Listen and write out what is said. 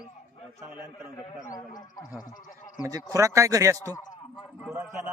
चांगल्या अंतरावर गट काढला गाडीने. हां. म्हणजे खुराक काय घरी असतो? खुराक ह्याला.